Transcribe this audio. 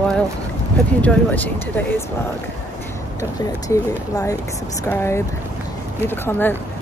While. Hope you enjoyed watching today's vlog. Don't forget to like, subscribe, leave a comment.